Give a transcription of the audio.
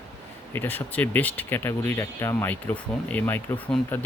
এটা সবচেয়ে বেস্ট ক্যাটাগরির একটা মাইক্রোফোন। এই মাইক্রোফোনটা।